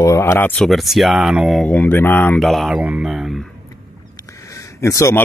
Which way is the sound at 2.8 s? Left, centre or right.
Right.